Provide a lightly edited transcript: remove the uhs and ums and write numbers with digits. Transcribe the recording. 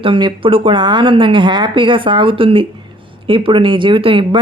ఎప్పుడు కూడా ఆనందంగా హ్యాపీగా సాగుతుంది. ఇప్పుడు నీ జీవితం ఇబ్బంది.